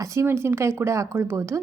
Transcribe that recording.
ಹಸಿಮೆಣಸಿನ್ಕಾಯಿ ಕೂಡ ಹಾಕ್ಕೊಳ್ಬೋದು.